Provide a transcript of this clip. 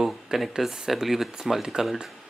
Connectors, I believe it's multicolored.